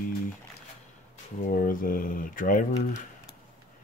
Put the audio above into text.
For the driver.